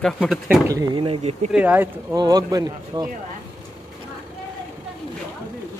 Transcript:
ಮಾಡ್ತೇನೆ ಕ್ಲೀನಾಗಿ. ಸರಿ ಆಯಿತು, ಹ್ಞೂ ಹೋಗಿ ಬನ್ನಿ. ಹ್ಞೂ.